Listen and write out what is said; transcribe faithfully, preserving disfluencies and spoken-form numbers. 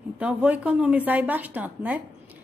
Então, eu vou economizar aí bastante, né?